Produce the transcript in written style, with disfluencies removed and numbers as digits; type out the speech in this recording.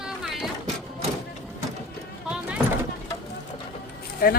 ใหม่นะ พอไหม